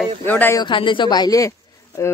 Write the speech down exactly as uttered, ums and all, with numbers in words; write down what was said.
एउटा यो खाँदैछ भाइले।